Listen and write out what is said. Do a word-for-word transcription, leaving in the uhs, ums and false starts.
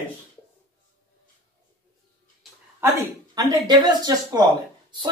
అది అంటే డివైస్ చేసుకోవాలి. సో.